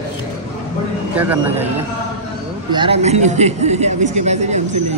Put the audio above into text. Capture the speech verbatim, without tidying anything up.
क्या करना चाहिए? प्यारा मेन्यू है, अब इसके पैसे भी हमसे लेंगे।